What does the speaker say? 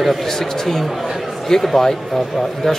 Up to 16 gigabyte of industrial.